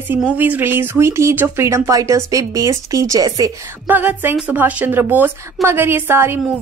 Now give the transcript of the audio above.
ऐसी movies release हुई थी जो फ्रीडम फाइटर्स पे बेस्ड थी, जैसे भगत सिंह, सुभाष चंद्र बोस। मगर ये सारी मूवी।